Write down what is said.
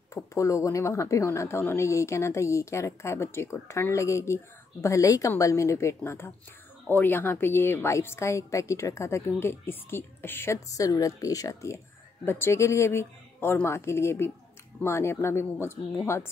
फुफ्फो लोगों ने वहाँ पे होना था, उन्होंने यही कहना था ये क्या रखा है, बच्चे को ठंड लगेगी, भले ही कंबल में लपेटना था। और यहाँ पे ये वाइप्स का एक पैकेट रखा था क्योंकि इसकी अशद ज़रूरत पेश आती है बच्चे के लिए भी और माँ के लिए भी। माँ ने अपना भी मुँह हाथ।